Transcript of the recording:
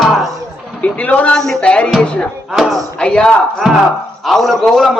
ఇంటిలోన అన్ని తయారు చేసిన. అయ్యా, ఆవుల గోవుల.